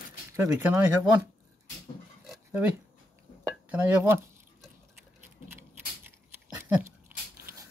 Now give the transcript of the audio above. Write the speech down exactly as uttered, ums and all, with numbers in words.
Baby, can I have one? Baby, can I have one?